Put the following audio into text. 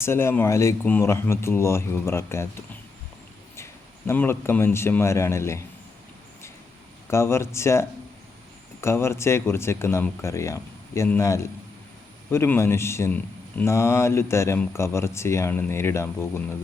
അസ്സലാമു അലൈക്കും വറഹ്മത്തുള്ളാഹി വബറകാതുഹു. നമ്മളൊക്കെ മനുഷ്യന്മാരാണല്ലേ? കവർച്ചയെക്കുറിച്ചൊക്കെ നമുക്കറിയാം. എന്നാൽ ഒരു മനുഷ്യൻ നാലു തരം കവർച്ചയാണ് നേരിടാൻ പോകുന്നത്.